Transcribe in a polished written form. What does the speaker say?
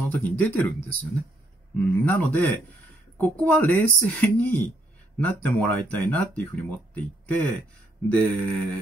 の時に出てるんですよね。うん、なので、ここは冷静になってもらいたいなっていうふうに思っていて、で、